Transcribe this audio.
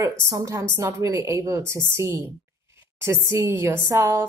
Sometimes not really able to see yourself.